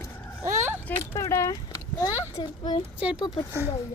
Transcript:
ചെരുപ്പ് എവിടെ? ചെരുപ്പ്. ചെരുപ്പ് പറ്റില്ല.